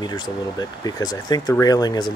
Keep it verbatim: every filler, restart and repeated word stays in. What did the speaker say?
Meters a little bit because I think the railing is a